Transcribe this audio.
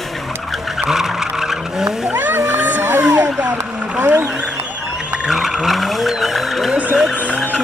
ძალიან კარგი იყო. ესეც.